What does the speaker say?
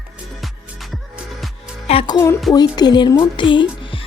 এখন ওই তেলের মধ্যেই